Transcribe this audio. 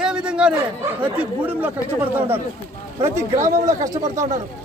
విధంగానే ప్రతి గూడెంలో కష్టపడుతూ ఉన్నారు, ప్రతి గ్రామంలో కష్టపడుతూ ఉన్నారు.